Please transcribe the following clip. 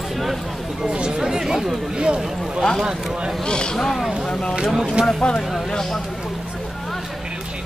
No, me dolió mucho más la espalda que me dolió la espalda.